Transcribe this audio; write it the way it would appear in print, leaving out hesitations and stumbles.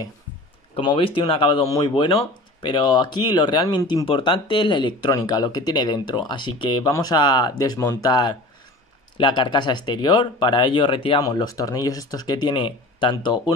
Como veis, tiene un acabado muy bueno, pero aquí lo realmente importante es la electrónica, lo que tiene dentro. Así que vamos a desmontar la carcasa exterior. Para ello retiramos los tornillos estos que tiene tanto